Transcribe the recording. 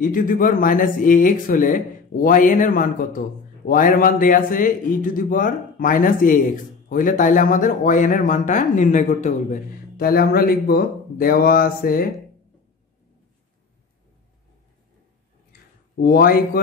E to the power minus a x হলে Y N এর মান কত? ওয়াই এর মান দেওয়া আছে e to the power minus a x হইলে তাইলে আমাদের ওয়াই এন এর মানটা নির্ণয় করতে বলবে। তাহলে আমরা লিখব দেওয়া আছে y।